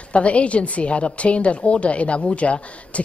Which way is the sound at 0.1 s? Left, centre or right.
Left.